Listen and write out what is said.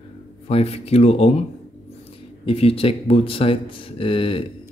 5 kilo ohm. If you check both sides,